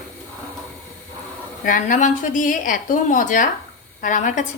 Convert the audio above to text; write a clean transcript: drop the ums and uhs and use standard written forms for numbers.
রান্না মাংস দিয়ে এত মজা, আর আমার কাছে।